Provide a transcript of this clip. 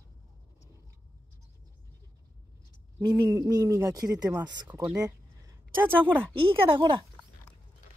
耳が切れてます、ここね。ちゃーちゃんほら、いいからほら。